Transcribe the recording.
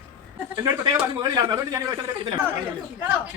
എന്നോട് പ്രത്യേകം പറഞ്ഞു മുകളിലാണ്, അതുകൊണ്ട് ഞാൻ ഇവിടെ വെച്ചത്.